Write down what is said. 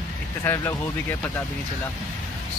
इतने सारे व्लॉग हो भी गए, पता भी नहीं चला।